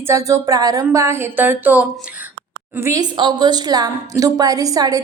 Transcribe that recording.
जो प्रारंभ आहे तर तो 20 ऑगस्टला दुपारी साडे.